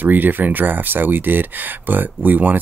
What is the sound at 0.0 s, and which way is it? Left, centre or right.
Speech, right.